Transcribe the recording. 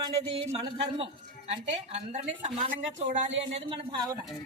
అనేది మన ధర్మం. అంటే అందరినీ సమానంగా చూడాలి అనేది మన భావన.